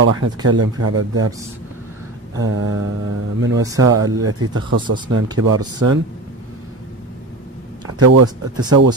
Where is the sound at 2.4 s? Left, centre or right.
Right.